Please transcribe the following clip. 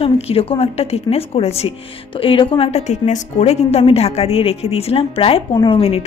আমি কীরকম একটা থিকনেস করেছি। তো এইরকম একটা থিকনেস করে কিন্তু আমি ঢাকা দিয়ে রেখে দিয়েছিলাম প্রায় 15 মিনিট।